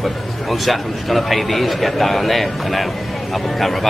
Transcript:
One sec, I'm just going to pay these, get down there, and then I'll put the camera back.